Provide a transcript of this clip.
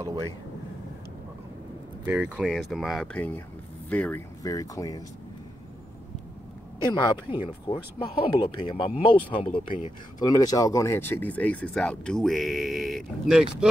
Colorway. Very cleansed in my opinion. Very, very cleansed. In my opinion, of course. My humble opinion. My most humble opinion. So let me let y'all go ahead and check these Asics out. Do it. Next.